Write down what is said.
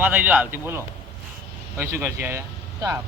થઈ જાઓ હાલથી, બોલો પછી શું કરશે યાર? તો.